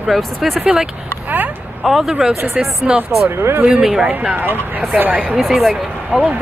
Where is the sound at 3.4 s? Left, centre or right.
Right.